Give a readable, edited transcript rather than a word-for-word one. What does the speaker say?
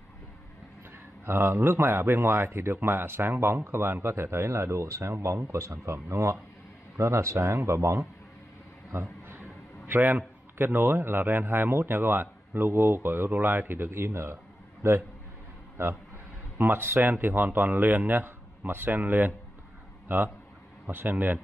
Nước mạ ở bên ngoài thì được mạ sáng bóng, các bạn có thể thấy là độ sáng bóng của sản phẩm đúng không ạ? Rất là sáng và bóng. Đó. Ren kết nối là ren 21 nha các bạn. Logo của Eurolite thì được in ở đây. Đó. Mặt sen thì hoàn toàn liền nhá, mặt sen liền. Đó, mặt sen liền.